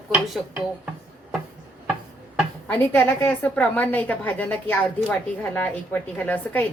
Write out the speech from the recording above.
करू शकतो. आणि त्याला काही असं प्रमाण नाही त्या भाज्यांना की अर्धी वाटी घाला, एक वाटी घाला, असं काही.